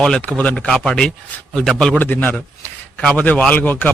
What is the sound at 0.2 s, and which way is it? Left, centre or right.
A man's voice, centre.